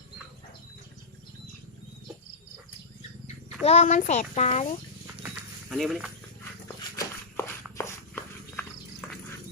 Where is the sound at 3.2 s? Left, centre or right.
Left.